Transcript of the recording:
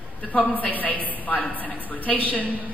The problems they face, violence and exploitation,